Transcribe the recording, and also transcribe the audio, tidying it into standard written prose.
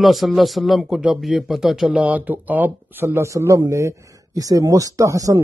सल्लल्लाहु अलैहि वसल्लम को जब ये पता चला तो आप सल्लल्लाहु अलैहि वसल्लम ने इसे मुस्तहसन।